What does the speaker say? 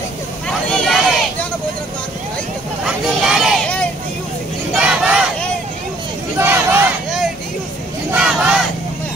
మధ్యాహ్న భోజన కార్మికుల ఐక్యత.